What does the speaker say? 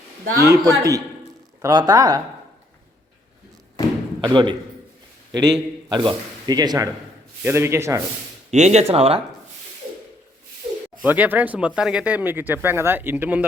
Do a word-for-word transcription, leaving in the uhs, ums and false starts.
ఈ పొట్టి తర్వాత అడుగోండి, రెడీ, అడుగో పీకేసినాడు, ఏదో పీకేసినాడు. ఏం చేస్తున్నావురా? ఓకే ఫ్రెండ్స్, మొత్తానికైతే మీకు చెప్పాం కదా ఇంటి ముందర.